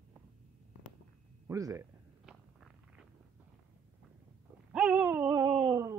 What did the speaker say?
What is it?